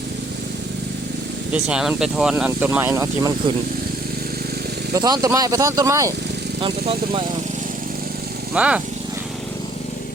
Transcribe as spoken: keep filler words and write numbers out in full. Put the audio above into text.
เดี๋ยวแฉมันไปทอนอันต้นไม้เนาะที่มันขึ้น ไปทอนต้นไม้ไปทอนต้นไม้อันไปทอนต้นไม้เอา มา